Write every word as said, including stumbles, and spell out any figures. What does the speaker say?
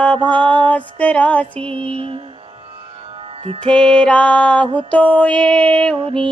भास्करासी, तिथे राहू तो येऊनी.